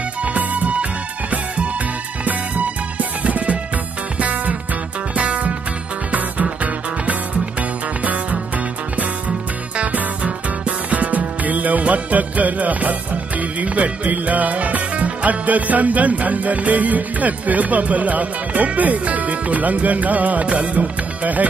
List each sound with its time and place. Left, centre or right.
0.2 s music: right
2.2 s music: right
9.9 s music: right